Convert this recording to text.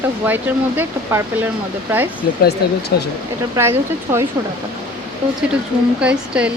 একটা হোয়াইটের মধ্যে, একটা পার্পেলের মধ্যে। প্রাইস? প্রাইস থাকবে 600। এটার প্রাইস হচ্ছে 600 টাকা। তো হচ্ছে এটা ঝুমকা স্টাইলে।